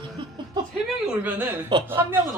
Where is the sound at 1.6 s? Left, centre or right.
Centre.